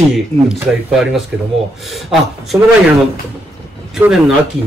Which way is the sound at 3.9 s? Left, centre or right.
Centre.